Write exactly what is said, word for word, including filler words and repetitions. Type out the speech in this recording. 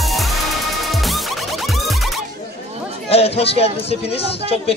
Evet, hoş geldiniz hepiniz. Çok